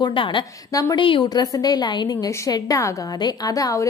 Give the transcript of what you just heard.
കൊണ്ടാണ് നമ്മുടെ യൂട്രസിന്റെ lining shed ആകാതെ അത് ആ ഒരു